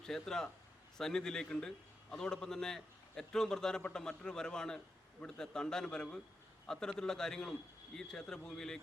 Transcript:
ക്ഷേത്ര സന്നിധിയിലേക്കുണ്ട്. അതോടൊപ്പം തന്നെ ഏറ്റവും പ്രധാനപ്പെട്ട മറ്റൊരു വരവാണ് ഇവിടുത്തെ തണ്ടാൻ വരവ്. അത്തരത്തിലുള്ള കാര്യങ്ങളും ഈ ക്ഷേത്രഭൂമിയിലേക്ക്.